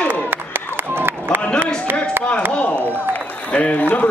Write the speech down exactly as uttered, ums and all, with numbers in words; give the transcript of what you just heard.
A nice catch by Hall. And number